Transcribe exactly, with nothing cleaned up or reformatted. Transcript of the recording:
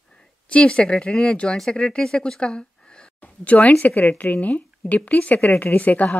Chief secretary ने joint secretary से कुछ कहा, जॉइंट सेक्रेटरी ने डिप्टी सेक्रेटरी से कहा।